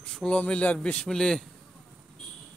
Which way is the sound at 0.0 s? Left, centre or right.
Centre.